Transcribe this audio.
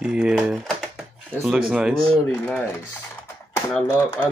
Yeah. This looks nice. Really nice. And I